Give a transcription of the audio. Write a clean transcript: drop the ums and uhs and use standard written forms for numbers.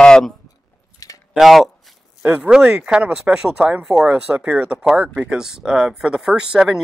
Now, it's really kind of a special time for us up here at the park because for the first 7